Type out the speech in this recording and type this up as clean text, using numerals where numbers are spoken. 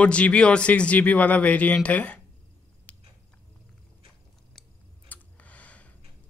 4 GB और 6 GB वाला variant है।